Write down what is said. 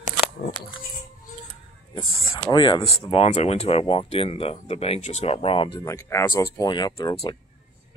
Oh. Yes. Oh yeah, this is the Vons I went to. I walked in, the bank just got robbed, and like as I was pulling up, there was like